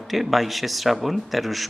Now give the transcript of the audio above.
22শে শ্রাবণ 1300।